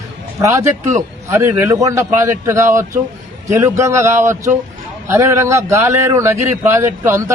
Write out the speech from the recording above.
ప్రాజెక్టులు, అది వెలుగొండ ప్రాజెక్టు కావచ్చు, తెలుగుగంగ కావచ్చు, అదేవిధంగా గాలేరు నగరి ప్రాజెక్టు.